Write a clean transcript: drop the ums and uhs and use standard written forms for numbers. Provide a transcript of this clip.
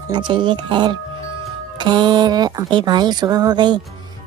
चाहिए। खैर खैर, अभी भाई सुबह हो गई।